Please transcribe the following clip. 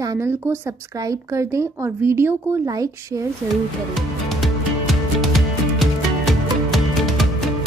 Channel को subscribe कर दें और वीडियो को लाइक शेयर ज़रूर करें।